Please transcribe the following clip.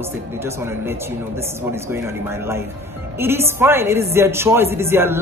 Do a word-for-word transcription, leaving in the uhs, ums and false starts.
They just want to let you know this is what is going on in my life. It is fine. It is their choice. It is their